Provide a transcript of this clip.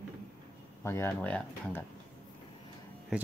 Panggilan WA angkat.